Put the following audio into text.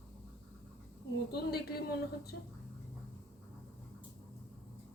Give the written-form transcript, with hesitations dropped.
নতুন দেখলি মনে হচ্ছে।